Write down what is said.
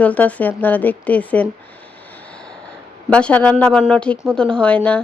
চলতেছে, আপনারা দেখতেছেন। বাসার রান্না বান্না ঠিক মতন হয় না।